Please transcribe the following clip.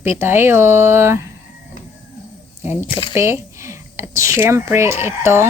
Kape tayo. Yan, kape. At syempre, itong